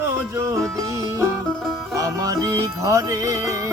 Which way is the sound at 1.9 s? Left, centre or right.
Right.